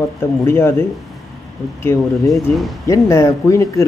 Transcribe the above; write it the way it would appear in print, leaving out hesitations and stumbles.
காப்பாற்ற முடியாது. ஓகே, ஒரு ரேஜு. என்ன குயினுக்கு.